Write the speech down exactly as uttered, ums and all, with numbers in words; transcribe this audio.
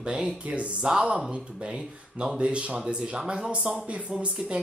Bem, que exala muito bem, não deixam a desejar, mas não são perfumes que têm.